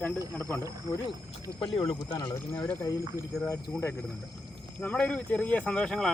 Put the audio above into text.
രണ്ട് നടപ്പുണ്ട്. ഒരു മുപ്പല്ലി ഉള്ളൂ കുത്താനുള്ളത്. പിന്നെ അവരെ കയ്യിൽ ചെറുതായിട്ട് ചൂണ്ടയൊക്കെ ഇടുന്നുണ്ട്. നമ്മുടെ ഒരു ചെറിയ സന്തോഷങ്ങളാണ്.